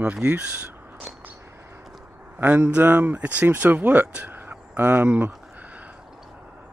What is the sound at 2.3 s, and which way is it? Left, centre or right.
Speech, right.